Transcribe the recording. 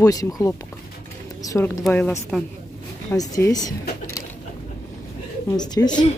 8 хлопок. 42 эластан. А здесь? Вот здесь.